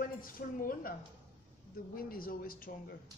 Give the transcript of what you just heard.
When it's full moon, the wind is always stronger.